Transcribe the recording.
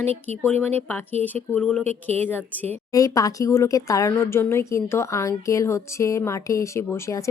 মানে কি পরিমাণে পাখি এসে কুলগুলোকে খেয়ে যাচ্ছে। এই পাখিগুলোকে তাড়ানোর জন্যই কিন্তু আঙ্কেল হচ্ছে মাঠে এসে বসে আছে।